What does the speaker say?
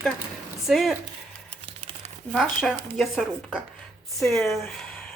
Це наша м'ясорубка. Це